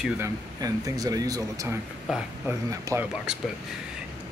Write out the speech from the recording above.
Few of them and things that I use all the time, other than that plyo box. But.